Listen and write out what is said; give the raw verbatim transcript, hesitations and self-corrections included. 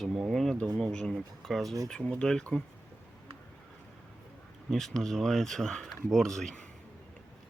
Замовлення, давно вже не показував цю модельку. Ніж називається Борзий.